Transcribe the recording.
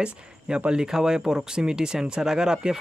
यहाँ पर लिखा हुआ है प्रॉक्सिमिटी सेंसर। अगर आपके